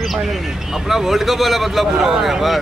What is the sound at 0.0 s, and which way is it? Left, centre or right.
Speech, centre.